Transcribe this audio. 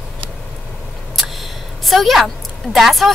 So yeah, that's how I